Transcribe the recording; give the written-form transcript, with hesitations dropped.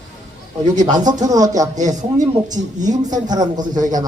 여기 만석초등학교 앞에 송림복지 이음센터라는 것을 저희가